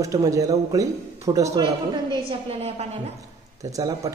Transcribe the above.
गोष्ट म्हणजे याला उकळी फुटस्तोवर आपण फुटून द्यायची आपल्याला या पाण्याला. तर चला.